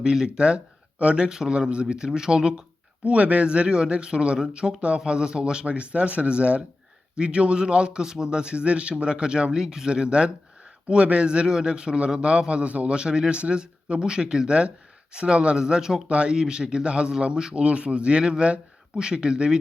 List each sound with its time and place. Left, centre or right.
0.0 s a man's voice: centre
16.0 s a man's voice: centre